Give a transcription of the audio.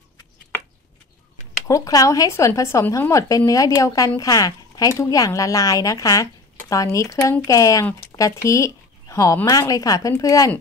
คลุกเคล้าให้ส่วนผสมทั้งหมดเป็นเนื้อเดียวกันค่ะให้ทุกอย่างละลายนะคะตอนนี้เครื่องแกงกะทิหอมมากเลยค่ะเพื่อนๆ